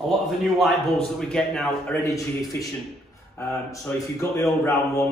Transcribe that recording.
A lot of the new light bulbs that we get now are energy efficient. So if you've got the old round one,